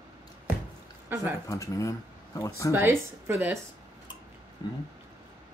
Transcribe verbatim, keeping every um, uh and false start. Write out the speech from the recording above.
Okay. Sucker punch me, man. That was painful. Spice for this. Mm-hmm.